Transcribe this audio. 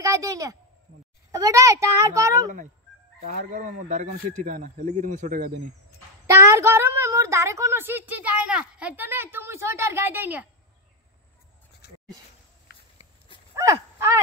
গায়ে দেই না। বেটা টাহার গরম নাই, তাহার গরম মোর ধারে কোনো সিটটি দেয় না, হেলে কি তুমি ছোট গায়ে দেনি? তাহার গরমে মোর ধারে কোনো সিটটি যায় না, হেতো নেই তুমি সোয়েটার গায়ে দেই না।